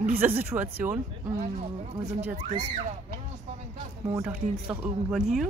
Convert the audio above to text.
In dieser Situation. Wir sind jetzt bis Montag, Dienstag irgendwann hier.